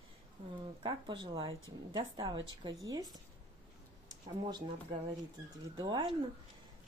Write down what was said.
Как пожелаете. Доставочка есть. Можно обговорить индивидуально.